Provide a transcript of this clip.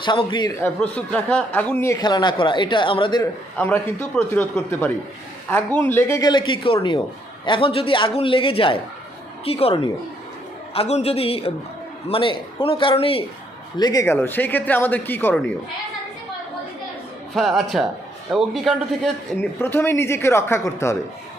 সামগ্রীর প্রস্তুত রাখা, আগুন নিয়ে খেলা না করা, এটা আমরা কিন্তু প্রতিরোধ করতে পারি। আগুন লেগে গেলে কী করণীয়? এখন যদি আগুন লেগে যায় কি করণীয়? আগুন যদি মানে কোনো কারণেই লেগে গেল, সেই ক্ষেত্রে আমাদের কি করণীয়? হ্যাঁ, আচ্ছা, অগ্নিকাণ্ড থেকে প্রথমে নিজেকে রক্ষা করতে হবে।